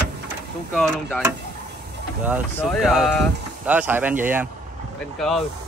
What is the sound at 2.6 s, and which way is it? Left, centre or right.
Speech, centre.